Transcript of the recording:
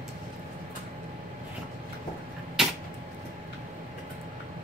(no speech)